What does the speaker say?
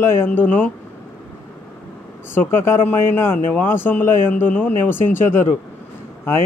యందును సుఖకరమైన నివాసముల యందును నివసించెదరు.